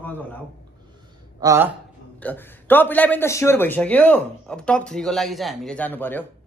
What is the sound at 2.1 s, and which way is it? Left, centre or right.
A man's voice, centre.